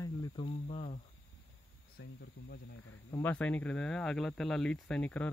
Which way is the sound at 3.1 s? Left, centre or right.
Centre.